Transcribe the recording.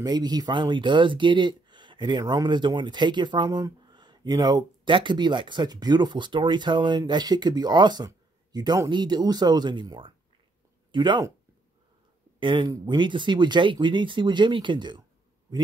Maybe he finally does get it, and then Roman is the one to take it from him. You know, that could be like such beautiful storytelling. That shit could be awesome. You don't need the Usos anymore. You don't. And we need to see what Jimmy can do.